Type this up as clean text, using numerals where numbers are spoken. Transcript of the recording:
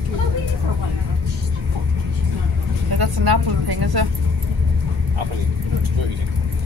Yeah, that's an apple thing, is it? Apple. Very easy.